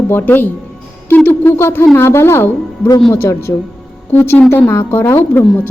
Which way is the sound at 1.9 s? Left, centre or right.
Left.